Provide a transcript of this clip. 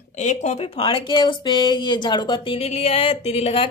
एक कॉपी फाड़ के उस पर ये झाड़ू का तीली लिया है, तीली लगा।